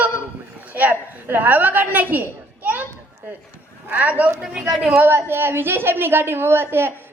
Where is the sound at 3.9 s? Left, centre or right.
Right.